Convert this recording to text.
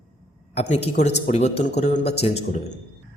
আপনি কি করে পরিবর্তন করবেন বা চেঞ্জ করবেন?